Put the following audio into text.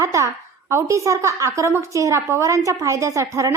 पाहता औटीसारखा आक्रमक चेहरा पवारांच्या फायद्याचा ठरणार.